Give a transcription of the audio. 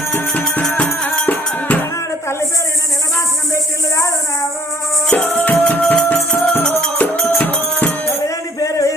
తల్లి పేరు నిలమాసనం పెట్టిల్లు కాదు. తల్లిదండ్రి పేరు.